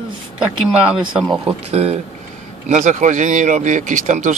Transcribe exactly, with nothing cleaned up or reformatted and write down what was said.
Taki mały samochód na zachodzie nie robi jakichś tam dużych.